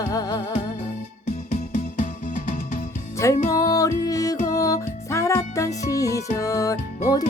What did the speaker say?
잘 모르고 살았던 시절 모두.